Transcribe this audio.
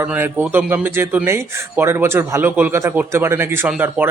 গৌতম গম্ভীর যেহেতু নেই, পরের বছর ভালো কলকাতা করতে পারে নাকি সন্ধ্যার পরের।